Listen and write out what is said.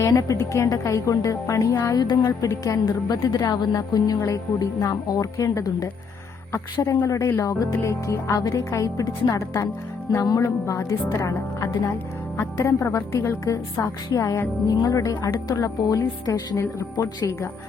പേന പിടിക്കേണ്ട കൈകൊണ്ട് പണിയായുധങ്ങൾ പിടിക്കാൻ നിർബന്ധിതരാവുന്ന കുഞ്ഞുങ്ങളെ കൂടി നാം ഓർക്കേണ്ടതുണ്ട്. അക്ഷരങ്ങളുടെ ലോകത്തിലേക്ക് അവരെ കൈപ്പിടിച്ച് നടത്താൻ നമ്മളും ബാധ്യസ്ഥരാണ്. അതിനാൽ അത്തരം പ്രവർത്തികൾക്ക് സാക്ഷിയായാൽ നിങ്ങളുടെ അടുത്തുള്ള പോലീസ് സ്റ്റേഷനിൽ റിപ്പോർട്ട് ചെയ്യുക.